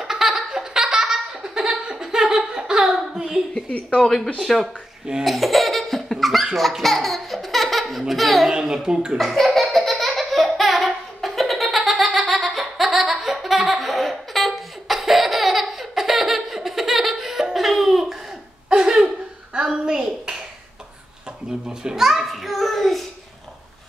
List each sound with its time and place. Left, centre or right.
0.0 s laughter: centre
2.7 s a sound: centre
4.0 s speech: centre
5.2 s laughter: centre
8.1 s a child's voice: centre
9.2 s laughter: centre
18.7 s a sound: centre
19.8 s clapping: centre
21.6 s a sound: centre